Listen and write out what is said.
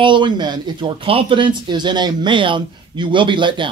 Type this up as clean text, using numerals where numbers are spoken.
Following men. If your confidence is in a man, you will be let down.